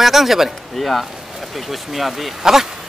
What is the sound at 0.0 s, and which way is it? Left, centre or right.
Speech, centre.